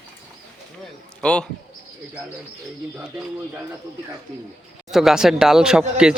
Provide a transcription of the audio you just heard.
ও তো গাছের ডাল সব